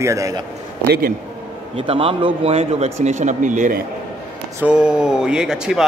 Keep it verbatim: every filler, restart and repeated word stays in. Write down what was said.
दिया जाएगा। लेकिन ये तमाम लोग वो हैं जो वैक्सीनेशन अपनी ले रहे हैं। सो ये एक अच्छी बात।